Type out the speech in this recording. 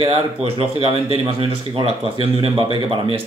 Quedar, pues lógicamente, ni más ni menos que con la actuación de un Mbappé que para mí